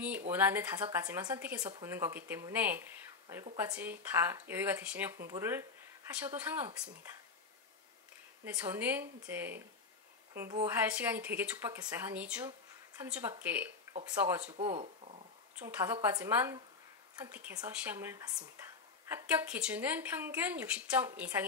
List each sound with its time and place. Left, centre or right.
0.3 s a woman's voice: centre
8.5 s a woman's voice: centre
14.4 s speech: right
15.7 s a woman's voice: centre